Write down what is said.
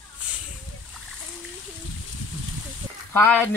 Tha.